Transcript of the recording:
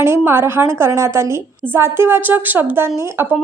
मारहाण करण्यात आली. जातीवाचक शब्दांनी.